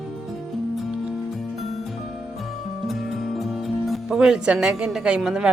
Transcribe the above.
അപ്പോൾ വെളിച്ചെണ്ണയൊക്കെ എന്റെ കൈമന്ന്.